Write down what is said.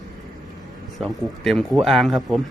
สองกุกเต็มคูอ่างครับผม